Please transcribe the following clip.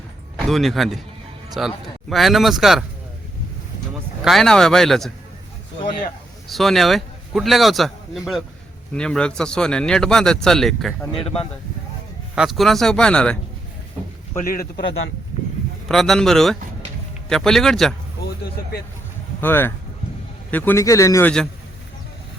दोन्ही खांदी चालतंय. बाय नमस्कार. काय नाव आहे बैलाचं? सोन्या. सोन्या होय. कुठल्या गावचा? निंबळक. निंबळकचा सोन्या. नेट बांधायचं चाललंय काय? नेट बांधाय. आज कुणासंग पाहणार आहे? पलीकडे प्रधान. प्रधान बरोबर त्या पलीकडच्या? हो, तो सफेद. होय. हे कुणी केले नियोजन?